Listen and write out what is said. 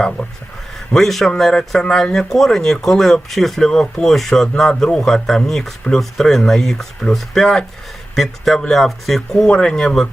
Оце. Вийшов на раціональні корені, коли обчислював площу 1 друга там х плюс 3 на х плюс 5, підставляв ці корені,